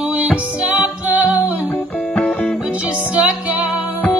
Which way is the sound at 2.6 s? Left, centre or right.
Right.